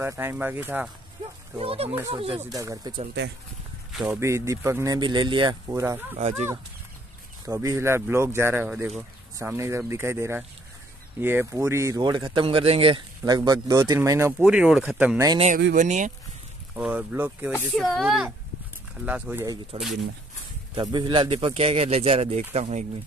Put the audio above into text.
Time बाकी था तो हमने सोचा सीधा घर पे चलते हैं। तो अभी दीपक ने भी ले लिया पूरा बाजी का। तो अभी फिलहाल ब्लॉक जा रहा है, देखो सामने की तरफ दिखाई दे रहा है। ये पूरी रोड ख़त्म कर देंगे लगभग 2-3 महीनों, पूरी रोड ख़त्म। नई नई अभी बनी है और ब्लॉक की वजह से पूरी खलास हो जाएगी थोड़े दिन में। तो अभी फिलहाल दीपक क्या क्या ले जा रहा है देखता हूँ एक मिनट।